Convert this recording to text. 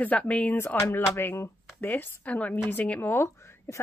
Because that means I'm loving this and I'm using it more, if that